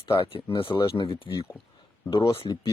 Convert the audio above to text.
Статі, незалежно від віку. Дорослі.